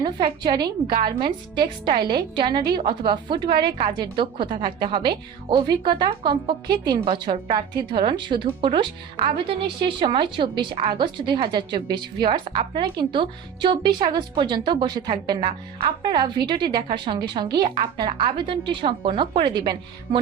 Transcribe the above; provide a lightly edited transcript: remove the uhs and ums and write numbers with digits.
Manufacturing, garments, টেক্সটাইলে, tannery অথবা ফুটওয়্যারে কাজের দক্ষতা থাকতে হবে। অভিজ্ঞতা কমপক্ষে 3 বছর। প্রার্থীর ধরন শুধু পুরুষ। আবেদনের শেষ সময় 24 আগস্ট 2024। ভিউয়ার্স, আপনারা কিন্তু 24 আগস্ট পর্যন্ত বসে থাকবেন না। আপনারা ভিডিওটি দেখার সঙ্গে সঙ্গেই আপনার আবেদনটি সম্পন্ন করে দিবেন।